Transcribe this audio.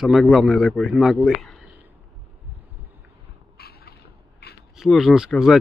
Самое главное, такой наглый. Сложно сказать.